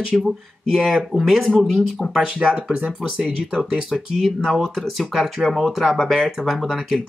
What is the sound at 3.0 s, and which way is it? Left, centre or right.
Speech, centre.